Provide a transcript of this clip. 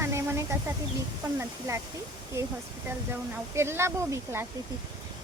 અને મને કશાથી બીક પણ નથી લાગતી કે હોસ્પિટલ જવું ના આવું. પહેલાં બહુ બીક લાગતી હતી.